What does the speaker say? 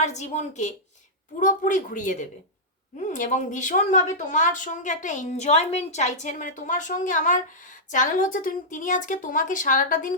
জীবনকে পুরোপুরি ঘুরিয়ে দেবে। এবং ভীষণভাবে তোমার সঙ্গে একটা এনজয়মেন্ট চাইছেন, মানে তোমার সঙ্গে আমার চ্যানেল হচ্ছে তিনি আজকে তোমাকে সারাটা দিন।